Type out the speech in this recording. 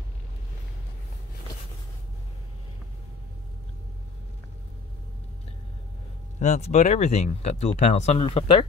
And that's about everything. Got dual panel sunroof up there.